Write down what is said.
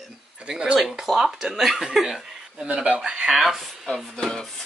I think that's really plopped in there. Yeah. And then about half of the